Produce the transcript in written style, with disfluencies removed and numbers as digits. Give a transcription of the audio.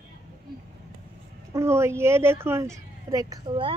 वो ये देखो रखवा।